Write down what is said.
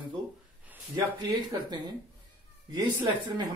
को या क्रिएट करते हैं, ये इस लेक्चर में।